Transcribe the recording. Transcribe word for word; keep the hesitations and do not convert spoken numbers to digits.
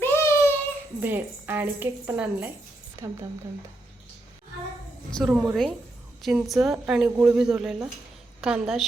भेळ आणि केक पण आणलाय. थांब थांब थांब थांब. चुरमुरे, चिंच आणि गूळ भिजवलेला, कांदा.